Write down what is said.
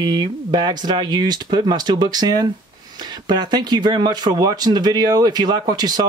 Bags that I use to put my steelbooks in. But I thank you very much for watching the video. If you like what you saw,